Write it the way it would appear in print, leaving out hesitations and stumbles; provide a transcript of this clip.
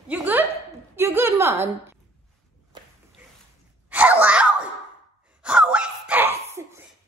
You good? You good, man? Hello? Who is this?